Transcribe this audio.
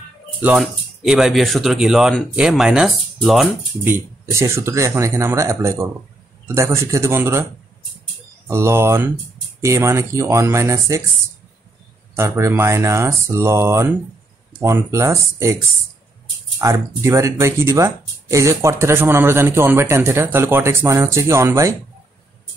Loan A by B এর সূত্র কি? Ln a minus ln b। সেই সূত্রটা এখন এখানে আমরা অ্যাপ্লাই করব। তো দেখো শিক্ষার্থী বন্ধুরা, লন এ মানে কি? One minus x, তারপরে minus ln one plus x, R divided by কি দিবা? এই যে কট থেটা সমান আমরা জানি কি one by tan theta, তাহলে কট এক্স মানে হচ্ছে কি ওয়ান বাই